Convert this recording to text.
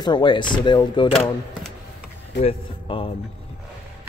Different ways. So they'll go down with